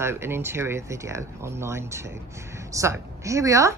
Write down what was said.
An interior video online too. So here we are.